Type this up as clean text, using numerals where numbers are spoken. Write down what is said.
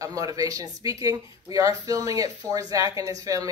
Of motivation speaking. We are filming it for Zach and his family.